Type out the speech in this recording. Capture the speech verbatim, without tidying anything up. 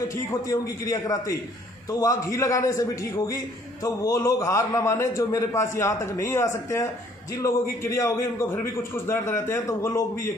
ठीक होती है उनकी क्रिया कराते ही, तो वहाँ घी लगाने से भी ठीक होगी। तो वो लोग हार ना माने जो मेरे पास यहाँ तक नहीं आ सकते हैं। जिन लोगों की क्रिया हो गई उनको फिर भी कुछ कुछ दर्द रहते हैं, तो वो लोग भी ये।